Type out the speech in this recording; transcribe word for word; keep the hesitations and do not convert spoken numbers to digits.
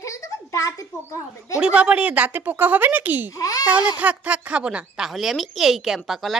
খেলে তোমার দাঁতে পোকা হবে। ওরে বাবা রে, দাঁতে পোকা হবে নাকি? তাহলে থাক থাক, খাবো না। তাহলে আমি এই ক্যাম্পা কলা।